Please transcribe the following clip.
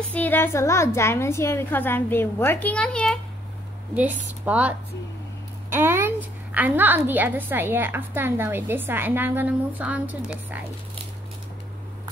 See, there's a lot of diamonds here because I've been working on here, this spot, and I'm not on the other side yet. After I'm done with this side, and I'm gonna move on to this side.